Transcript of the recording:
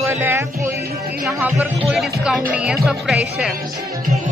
है, कोई यहाँ पर कोई डिस्काउंट नहीं है, सब फ्रेश है।